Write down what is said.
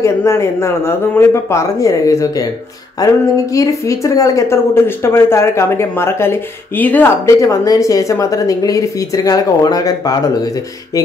എന്നാണെന്ന് അത് നമ്മളിപ്പോൾ പറഞ്ഞു തരാം ഗൈസ്. ഓക്കെ, അതുകൊണ്ട് നിങ്ങൾക്ക് ഈ ഒരു ഫീച്ചർ കാലൊക്കെ എത്ര കൂട്ടർ ഇഷ്ടപ്പെട്ട താഴെ കമൻറ്റ് ചെയ്യാൻ മറക്കാതെ. ഇത് അപ്ഡേറ്റ് വന്നതിന് ശേഷം മാത്രമേ നിങ്ങൾ ഈ ഒരു ഫീച്ചർ കാലൊക്കെ ഓണാക്കാൻ പാടുള്ളൂ ഗൈസ്.